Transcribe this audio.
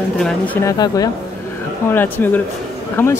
사람들 많이 지나가고요. 오늘 아침에 한.